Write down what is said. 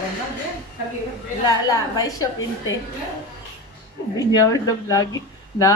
لا لا، ما يشوف انت. Binyaw lagi.